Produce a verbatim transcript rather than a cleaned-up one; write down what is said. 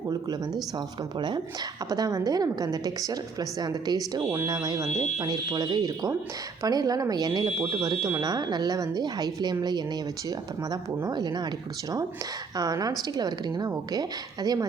உள்ளுக்குள்ளே வந்து சாஃப்ட்டும் போல். அப்போ தான் வந்து நமக்கு அந்த டெக்ஸ்சர் ப்ளஸ் அந்த டேஸ்ட்டு ஒன்றாவே வந்து பன்னீர் போலவே இருக்கும். பன்னீர்லாம் நம்ம எண்ணெயில் போட்டு வறுத்தோம்னா நல்லா வந்து ஹை ஃப்ளேமில் எண்ணெயை வச்சு அப்புறமா தான் போடணும், இல்லைன்னா அடி பிடிச்சிரும். நான்ஸ்டிக்கில் வறுக்கிறீங்கன்னா ஓகே. அதே மாதிரி.